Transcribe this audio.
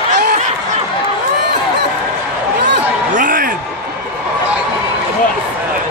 Ryan!